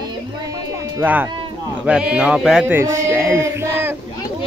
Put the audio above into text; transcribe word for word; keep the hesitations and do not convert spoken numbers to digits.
Va, espérate, no, espérate.